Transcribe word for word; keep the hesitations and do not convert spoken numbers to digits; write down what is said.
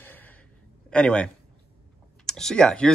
Anyway, so yeah, here's